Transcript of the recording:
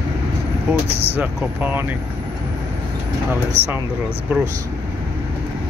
Put za Kopaonik, Alessandro Brus.